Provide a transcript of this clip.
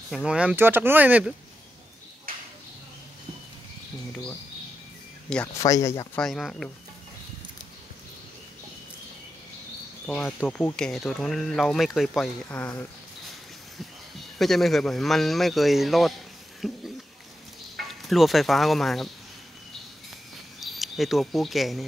อย่างน้อยมันจอดจักหน่อยไหม นี่ดู อยากไฟอยากไฟมากดู เพราะว่าตัวผู้แก่ตัวนู้นเราไม่เคยปล่อย ไม่ใช่ไม่เคยปล่อยมันไม่เคยลอด ลวดไฟฟ้าก็มาครับ ไอตัวผู้แก่นี่